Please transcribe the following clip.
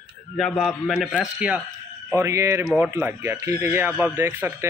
जब आप मैंने प्रेस किया और ये रिमोट लग गया, ठीक है। ये आप देख सकते हैं।